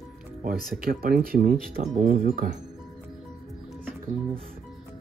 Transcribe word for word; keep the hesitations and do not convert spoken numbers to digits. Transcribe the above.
Ó, esse aqui aparentemente tá bom, viu, cara? Esse aqui eu não vou...